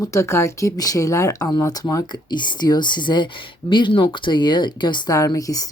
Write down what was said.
Mutlaka ki bir şeyler anlatmak istiyor size, bir noktayı göstermek istiyor.